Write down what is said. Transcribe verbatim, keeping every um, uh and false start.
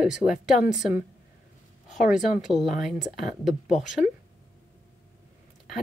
So I've done some horizontal lines at the bottom.